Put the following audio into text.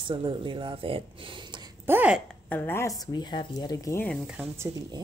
Absolutely love it. But alas, we have yet again come to the